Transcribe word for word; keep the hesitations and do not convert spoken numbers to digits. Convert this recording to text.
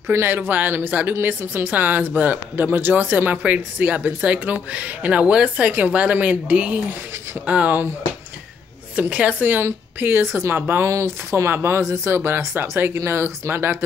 Prenatal vitamins. I do miss them sometimes, but the majority of my pregnancy I've been taking them. And I was taking vitamin D, um, some calcium pills because my bones, for my bones and stuff, but I stopped taking those because my doctor